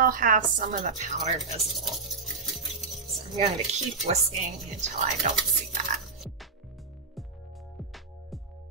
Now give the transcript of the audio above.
Have some of the powder visible. So I'm going to keep whisking until I don't see that.